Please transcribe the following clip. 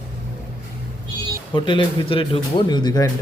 হোটেলের ভিতরে ঢুকবো, নিউ দীঘা।